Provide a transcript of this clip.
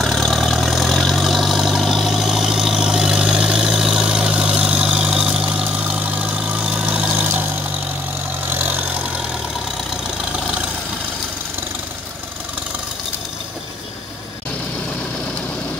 (no speech)